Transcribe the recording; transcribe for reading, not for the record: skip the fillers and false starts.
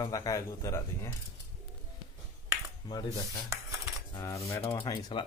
ᱫᱟᱠᱟᱭ ᱟᱹᱜᱩ ᱩᱛᱟᱹᱨᱟᱜ ᱛᱤᱧᱟᱹ, ᱢᱟᱹᱰᱤ ᱫᱟᱠᱟ᱾ ᱟᱨ ᱢᱮᱰᱟᱢ ᱦᱟᱸᱜ ᱤᱧ ᱥᱟᱞᱟᱜ᱾